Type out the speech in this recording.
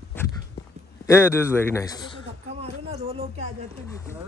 This is very nice. धक्का मारो ना, रोल होके आ जाते हैं।